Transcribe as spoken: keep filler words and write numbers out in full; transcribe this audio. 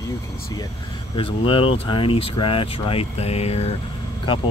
You can see it. There's a little tiny scratch right there. A couple.